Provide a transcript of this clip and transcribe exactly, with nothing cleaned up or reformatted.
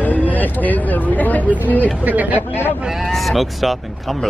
Smoke stop in Cumberland.